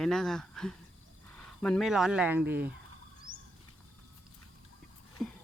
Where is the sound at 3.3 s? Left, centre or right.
Right.